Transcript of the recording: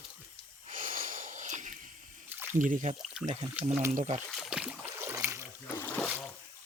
গিরিখাত দেখেন কেমন অন্ধকার।